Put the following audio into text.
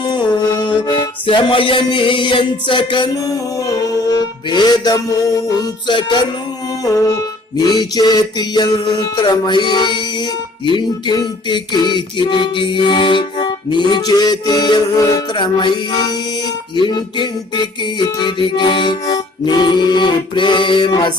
శ్రమయని ఎంచకను, భేదము ఉంచకను, నీ చేతి యంత్రమై ఇంటింటికి తిరిగి, నీ చేతి యంత్రమై ఇంటింటికి తిరిగి, నీ ప్రేమ.